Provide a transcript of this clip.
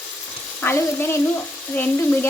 ఆలుగడ్డ నేను రెండు మీడియం.